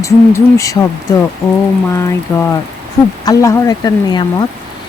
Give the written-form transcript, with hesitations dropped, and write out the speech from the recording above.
ঝুমঝুম শব্দ, ও মাই গড, খুব আল্লাহর একটা নিয়ামত।